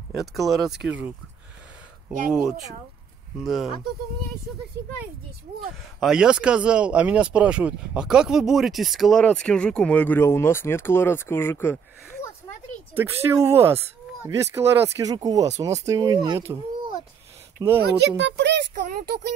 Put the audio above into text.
Это колорадский жук. Вот. Да. А тут у меня еще дофига их здесь. Вот. А я сказал, а меня спрашивают, а как вы боретесь с колорадским жуком? А я говорю, а у нас нет колорадского жука. Вот, смотрите. Так все у вас. Вот. Весь колорадский жук у вас. У нас-то его и нету. Вот. ну, дед Да, вот он. Попрыскал, но только